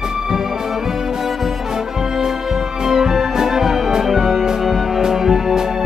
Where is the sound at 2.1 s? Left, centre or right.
Centre.